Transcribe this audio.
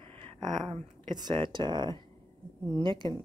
It's at Nick and